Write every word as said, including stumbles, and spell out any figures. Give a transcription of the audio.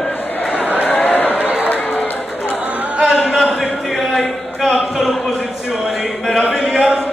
Għandna ħbieb tiegħi kap tal-Oppożizzjoni Meravilja.